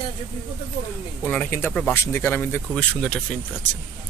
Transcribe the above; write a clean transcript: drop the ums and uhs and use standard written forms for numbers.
ওনারা কিন্তু আপনার বাসন্তী কালার মধ্যে খুবই সুন্দর একটা প্রিন্ট পাচ্ছেন।